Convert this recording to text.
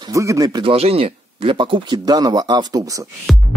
Выгодное предложение для покупки данного автобуса.